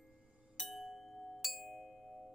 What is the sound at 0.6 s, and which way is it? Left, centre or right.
Glockenspiel, centre.